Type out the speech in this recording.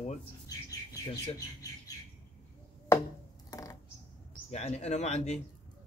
أول الكنسل، يعني أنا ما عندي.